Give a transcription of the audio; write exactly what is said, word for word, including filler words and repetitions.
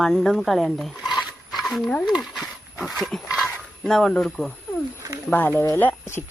മണ്ടൊന്നും കളയണ്ടേ? Okay, എന്നാ കൊണ്ടു കൊടുക്കുവോ? ബാലവേല.